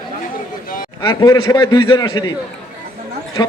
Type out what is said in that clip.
আর পৌরসভায় দুইজন আসেনি। সব।